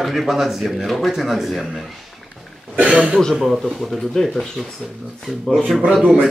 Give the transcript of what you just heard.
Либо надземний, робити надземний. Там дуже багато ходить людей, так що це В общем, продумайте.